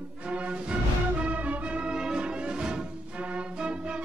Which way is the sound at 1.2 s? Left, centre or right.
Right.